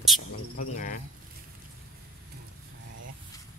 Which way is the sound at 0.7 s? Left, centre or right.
Left.